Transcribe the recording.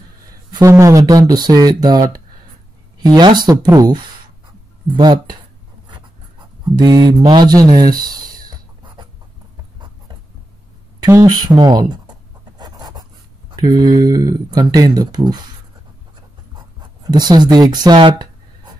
Fermat went on to say that he has the proof, but the margin is too small to contain the proof. This is the exact